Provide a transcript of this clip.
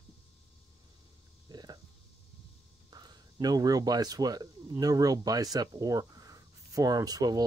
Yeah. No real bicep or forearm swivel.